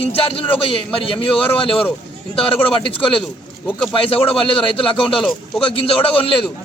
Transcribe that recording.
Incharge ఒక మరి MEO గారు వాళ్ళు ఎవరు ఇంతవరకు కూడా పట్టించుకోలేదు. ఒక్క పైసా కూడా పడలేదు రైతుల అకౌంట్లో, ఒక గింజ కూడా కొనలేదు.